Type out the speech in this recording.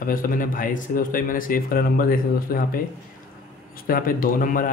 अब दोस्तों मैंने भाई से दोस्तों मैंने सेव करा नंबर, जैसे दोस्तों यहाँ पे दो नंबर।